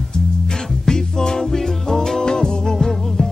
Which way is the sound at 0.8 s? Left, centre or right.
Centre.